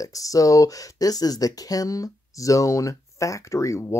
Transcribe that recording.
So this is the Chemzone Factory